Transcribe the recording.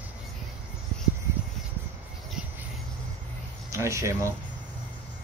È scemo.